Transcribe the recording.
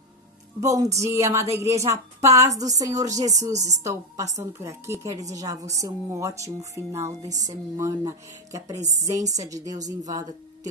Bom dia, amada igreja, a paz do Senhor Jesus. Estou passando por aqui, quero desejar a você um ótimo final de semana, que a presença de Deus invada